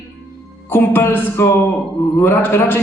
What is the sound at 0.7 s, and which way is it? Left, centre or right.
A man's voice, left.